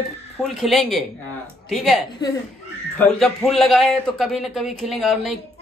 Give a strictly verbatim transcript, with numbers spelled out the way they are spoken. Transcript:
फूल खिलेंगे, ठीक है। फूल जब फूल लगाए तो कभी न कभी खिलेंगे और नहीं।